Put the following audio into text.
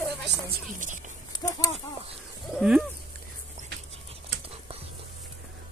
Hum?